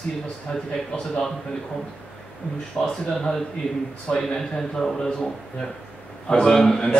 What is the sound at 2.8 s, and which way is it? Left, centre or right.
Speech, centre.